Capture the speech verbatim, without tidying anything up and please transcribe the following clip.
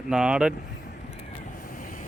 നാടൻ.